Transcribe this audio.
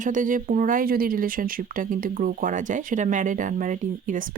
সাথে যে পুনরায় যদি রিলেশনশিপটা কিন্তু গ্রো করা যায়, সেটা ম্যারিড আনম্যারিড।